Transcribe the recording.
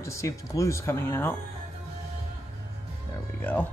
To see if the glue's coming out. There we go.